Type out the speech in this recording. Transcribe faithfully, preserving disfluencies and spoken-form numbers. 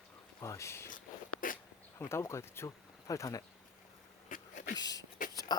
아씨, 한번 따볼까요, 대충? 팔 다네. 아.